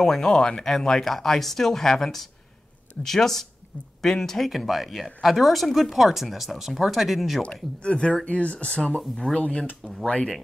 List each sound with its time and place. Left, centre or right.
0.0 s speech: centre
7.8 s speech: centre